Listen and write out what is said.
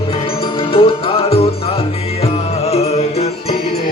ઉતારો તારી આરતી.